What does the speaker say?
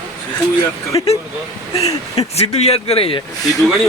સીધું યાદ કરે. સીધું યાદ કરે છે. સીધું ઘણી.